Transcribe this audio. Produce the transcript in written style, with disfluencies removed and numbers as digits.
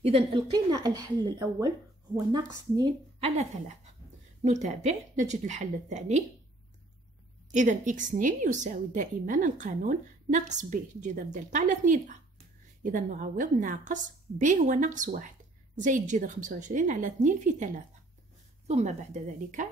إذا لقينا الحل الأول هو ناقص 2 على 3. نتابع نجد الحل الثاني. إذا x2 يساوي دائما القانون ناقص b جذر دلتا على 2a. إذا نعوض ناقص b هو ناقص 1 زائد جذر 25 على 2 في 3، ثم بعد ذلك.